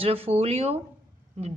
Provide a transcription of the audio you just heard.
Quadrifoglio.